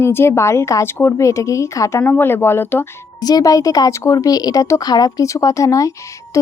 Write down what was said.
নিজের বাড়ির কাজ করবে, এটাকে কি খাটানো বলে বলো তো? নিজের বাড়িতে কাজ করবে, এটা তো খারাপ কিছু কথা নয়। তো।